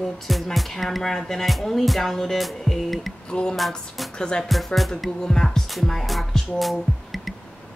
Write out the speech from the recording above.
To my camera. Then I only downloaded a Google Maps because I prefer the Google Maps to my actual.